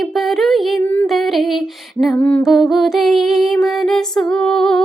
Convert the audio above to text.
ಬರು ಎಂದರೆ ನಂಬುವುದೇ ಈ ಮನಸ್ಸು.